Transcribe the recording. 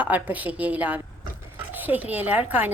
Arpa şehriye ilave. Şehriyeler kaynadı.